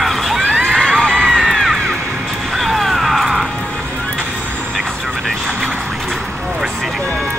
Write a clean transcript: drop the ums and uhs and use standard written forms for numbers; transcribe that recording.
Extermination complete. Proceeding.